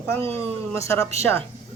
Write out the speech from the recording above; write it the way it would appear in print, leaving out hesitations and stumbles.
Mukhang masarap siya.